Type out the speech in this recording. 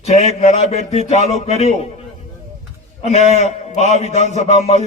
છેક નડાબેટથી ચાલુ કર્યું અને વા વિધાનસભામાંથી.